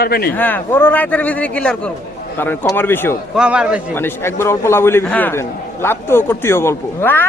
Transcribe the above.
হ্যাঁ, গরু রাতের ভিতরে ক্লিয়ার করবো। তার কমার বেশি হোক। কম আর বেশি। মানে একবার অল্প লাভ হইলে বিক্রি করে দেন, লাভ তো করতেই হবে অল্প। লাভ।